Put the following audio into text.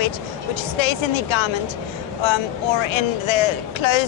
Which stays in the garment or in the clothes.